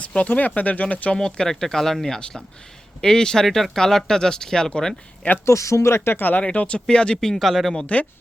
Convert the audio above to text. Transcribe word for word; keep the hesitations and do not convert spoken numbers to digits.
প্রথমে আপনাদের জন্য চমৎকার একটা কালার নিয়ে আসলাম। এই শাড়িটার কালারটা জাস্ট খেয়াল করেন, এত সুন্দর একটা কালার। এটা হচ্ছে পেঁয়াজি পিঙ্ক কালারের মধ্যে।